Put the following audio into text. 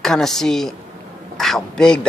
Kind of see how big